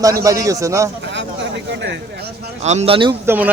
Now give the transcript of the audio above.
আমদানি বাড়ি গেছে না? আমদানিও তেমন।